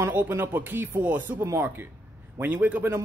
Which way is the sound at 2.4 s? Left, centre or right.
Right.